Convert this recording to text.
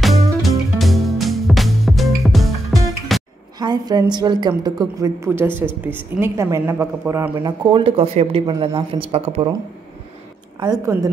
Hi friends, welcome to cook with Pooja's recipes. இன்றைக்கி நம்ம என்ன பார்க்க போகிறோம் அப்படின்னா, கோல்டு காஃபி எப்படி பண்ணுறது தான் ஃப்ரெண்ட்ஸ் பார்க்க போகிறோம். அதுக்கு வந்து